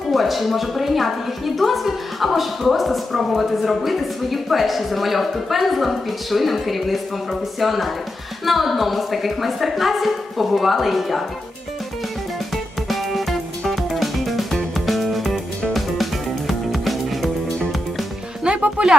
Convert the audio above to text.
Охочий може прийняти їхній досвід або ж просто спробувати зробити свої перші замальовки пензлем під чуйним керівництвом професіоналів. На одному з таких майстер-класів побувала і я. Найпопулярніший